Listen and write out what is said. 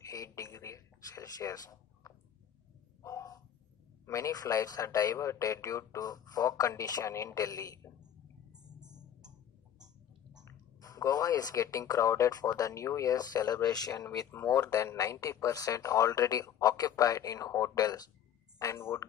8 degrees Celsius. Many flights are diverted due to fog condition in Delhi. Goa is getting crowded for the New Year's celebration with more than 90% already occupied in hotels and would.